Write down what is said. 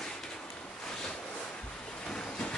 (no speech)